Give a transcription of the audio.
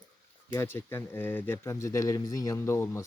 Gerçekten depremzedelerimizin yanında olması.